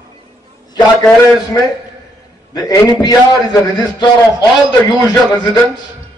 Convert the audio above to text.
क्या कह रहे हैं इसमें? The NPR is a register of all the usual residents.